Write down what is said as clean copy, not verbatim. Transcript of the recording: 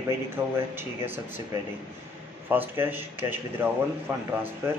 By लिखा हुआ है, ठीक है। सबसे पहले fast cash, cash withdrawal, fund transfer।